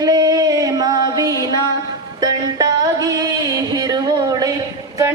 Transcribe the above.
ಮಾವಿನ ದಂಟಾಗಿ ಹಿರುವೋಳೆ.